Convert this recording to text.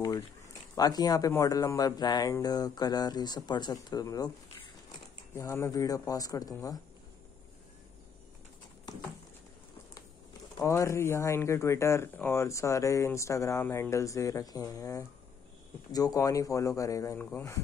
बाकी यहाँ पे model number, brand, colour ये सब पढ़ सकते हो तुम लोग। यहाँ मैं वीडियो पॉज कर दूंगा। और यहाँ इनके ट्विटर और सारे इंस्टाग्राम हैंडल्स दे रखे हैं, जो कौन ही फॉलो करेगा इनको।